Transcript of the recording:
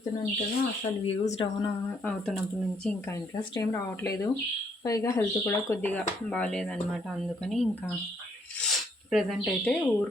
చెప్తున్నాను కదా, అసలు వ్యూస్ డౌన్ అవుతున్నప్పటి నుంచి ఇంకా ఇంట్రెస్ట్ ఏం రావట్లేదు. పైగా హెల్త్ కూడా కొద్దిగా బాగాలేదన్నమాట. అందుకని ఇంకా ప్రజెంట్ అయితే ఊరు.